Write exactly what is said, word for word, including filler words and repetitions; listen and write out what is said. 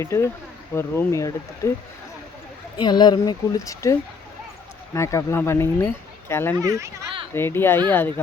போய்ட்டு ஒரு ரூம் எடுத்துகிட்டு எல்லாருமே குளிச்சுட்டு மேக்கப்லாம் பண்ணிக்கின்னு கிளம்பி ரெடியாகி அதுக்கு.